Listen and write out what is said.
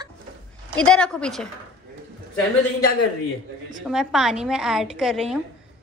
इधर रखो पीछे। सैम देखिए क्या कर रही है। इसको मैं पानी में ऐड कर रही हूँ।